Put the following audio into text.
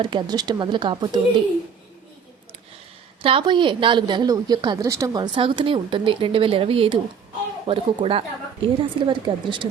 వారికి అదృష్టం మొదలు కాబోతుంది. రాబోయే 4 నెలలు ఈ యొక్క అదృష్టం కొనసాగుతూనే ఉంటుంది 2025 వరకు కూడా. ఏ రాశుల వారికి అదృష్టం?